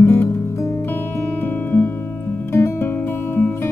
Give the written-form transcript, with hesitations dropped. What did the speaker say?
(no speech)